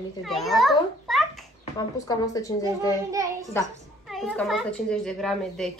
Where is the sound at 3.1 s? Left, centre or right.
Centre.